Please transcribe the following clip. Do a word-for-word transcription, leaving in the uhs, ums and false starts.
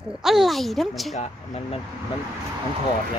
อะไรน้ำ มันกะมันมันมันมันถอดแล้ว.